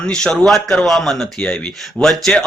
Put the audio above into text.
શરૂઆત કરવામાં નથી આવી. વચ્ચે.